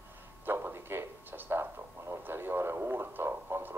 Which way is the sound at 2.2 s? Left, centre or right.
Right.